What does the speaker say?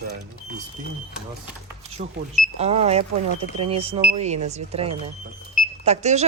І спінінг у нас чохольчик. А, я поняла, ти приніс новий, не з вітрини. Так, ти вже.